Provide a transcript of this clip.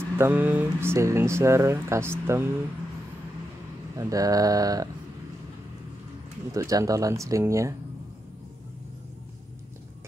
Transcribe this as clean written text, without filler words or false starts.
Custom silencer custom, ada untuk cantolan selingnya.